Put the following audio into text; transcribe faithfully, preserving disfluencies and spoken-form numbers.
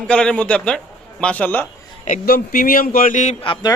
কালারের মধ্যে আপনার মাশাল্লাহ একদম প্রিমিয়াম কোয়ালিটি আপনার।